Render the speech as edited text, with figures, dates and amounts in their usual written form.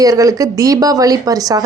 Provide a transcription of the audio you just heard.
தீபாவளி பரிசாக.